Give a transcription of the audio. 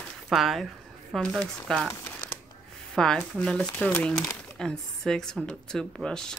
5 from the Scott, 5 from the Listerine, and 6 from the toothbrush.